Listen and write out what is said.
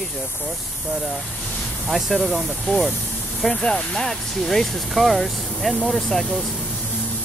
Asia, of course, but I settled on the Ford. Turns out Max, who races cars and motorcycles,